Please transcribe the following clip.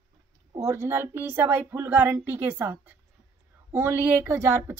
Original piece है भाई, full guarantee के साथ, ओनली 1050।